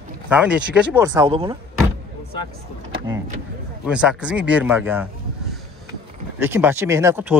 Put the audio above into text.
Sami nechigacha bor savdo buni? 18. 18 ming bermagan. Lekin bacha mehnat qilib.